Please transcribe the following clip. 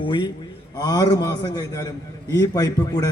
പോയി 6 മാസം കഴിഞ്ഞാലും ഈ പൈപ്പ് കൂടെ.